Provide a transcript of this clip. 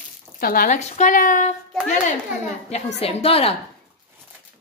طلع لك شوكولا. يلا يا محمد يا حسام دورك.